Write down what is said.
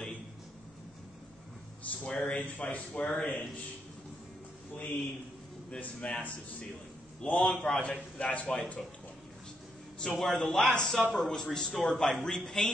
Square inch by square inch, clean this massive ceiling. Long project, that's why it took 20 years. So where the Last Supper was restored by repainting